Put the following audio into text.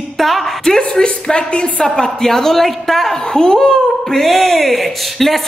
Disrespecting zapateado like that? Who, bitch? Les